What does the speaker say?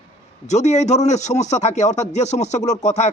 যদি এই ধরনের সমস্যা থাকে, অর্থাৎ যে সমস্যাগুলোর কথা